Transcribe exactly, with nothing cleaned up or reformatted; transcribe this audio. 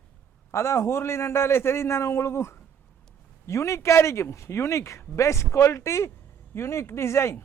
அதான் ஹூர்லின் என்றாலே தெரியும் தானே உங்களுக்கு. யூனிக்காக இருக்கும், unique, best quality, unique design.